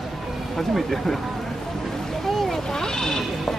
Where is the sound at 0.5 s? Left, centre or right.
Centre.